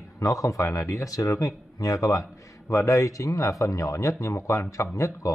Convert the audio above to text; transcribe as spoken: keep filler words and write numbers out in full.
Nó không phải là đĩa ceramic nha các bạn. Và đây chính là phần nhỏ nhất nhưng mà quan trọng nhất của.